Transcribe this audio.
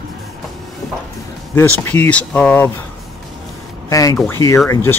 This piece of angle here and just